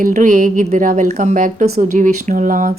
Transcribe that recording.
ಎಲ್ಲರೂ ಹೇಗಿದ್ದೀರಾ? Welcome back to Suji Vishnu vlogs.